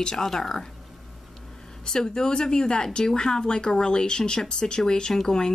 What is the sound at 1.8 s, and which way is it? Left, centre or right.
Speech, centre.